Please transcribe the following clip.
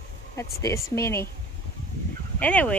What's this mini? Anyway.